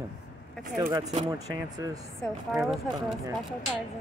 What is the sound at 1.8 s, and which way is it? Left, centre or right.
Speech, centre.